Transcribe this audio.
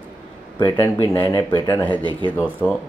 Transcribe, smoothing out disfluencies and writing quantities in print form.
Pattern भी नए नए पैटर्न है। देखिए दोस्तों।